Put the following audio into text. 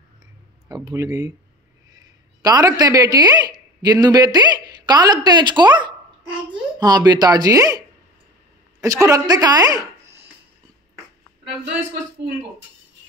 अब भूल गई। कहाँ रखते हैं बेटी? गिन्नू बेटी कहाँ रखते हैं इसको? हाँ बेटा जी, इसको रखते कहाँ है? रख दो इसको स्पून को।